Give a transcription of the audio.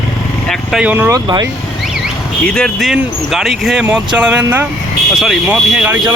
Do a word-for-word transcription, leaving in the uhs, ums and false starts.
একটাই অনুরোধ ভাই, ঈদের দিন গাড়ি খেয়ে মদ চালাবেন না, সরি, মদ খেয়ে গাড়ি চালাবেন।